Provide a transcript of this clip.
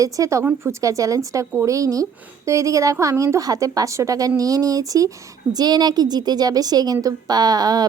তখন ফুচকা চ্যালেঞ্জটা করেই নিই। তো এদিকে দেখো আমি কিন্তু হাতে 500 টাকা নিয়ে নিয়েছি। যে নাকি জিতে যাবে সে কিন্তু।